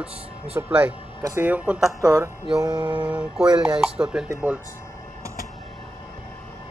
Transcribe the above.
Yung supply. Kasi yung contactor, yung coil niya is 220 volts.